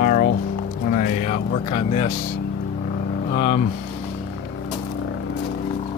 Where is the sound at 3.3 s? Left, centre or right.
Left.